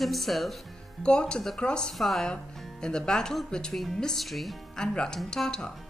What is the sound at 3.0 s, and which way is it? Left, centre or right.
Speech, centre.